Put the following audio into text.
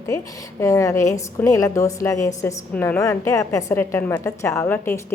అయితే వేసుకుని ఇలా దోశలాగా వేసేసుకున్నాను. అంటే ఆ పెసరట్టు అనమాట, చాలా టేస్టీ.